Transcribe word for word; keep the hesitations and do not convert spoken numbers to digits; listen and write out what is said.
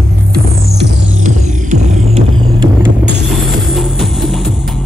(no speech)